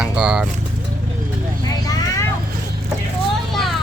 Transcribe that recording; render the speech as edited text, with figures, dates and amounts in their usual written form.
ก่อน